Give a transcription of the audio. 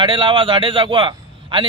झाडे लावा झाडे जगवा आणि.